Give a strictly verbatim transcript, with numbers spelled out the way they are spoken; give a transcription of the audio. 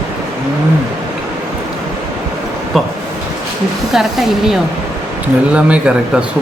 ம். அப்பா. உப்பு கரெக்டாக இல்லையோ? எல்லாமே கரெக்டாக.